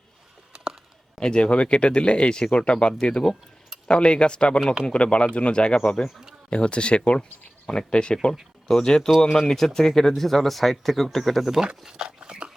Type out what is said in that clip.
এই যে এভাবে কেটে দিলে এই শিকড়টা বাদ দিয়ে দেবো, তাহলে এই গাছটা আবার নতুন করে বাড়ার জন্য জায়গা পাবে। এ হচ্ছে শেকড়, অনেকটাই শেকড়। তো যেহেতু আমরা নিচের থেকে কেটে দিচ্ছি, তাহলে সাইড থেকে একটু কেটে দেবো।